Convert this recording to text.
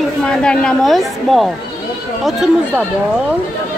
Mandalinamız bol. Otumuz da bol.